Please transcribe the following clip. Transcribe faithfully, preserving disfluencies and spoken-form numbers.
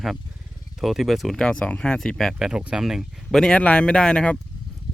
ครับ โทรที่เบอร์ ศูนย์ เก้า สอง ห้า สี่ แปด แปด หก สาม หนึ่ง เบอร์นี้ add ไลน์ไม่ได้นะครับ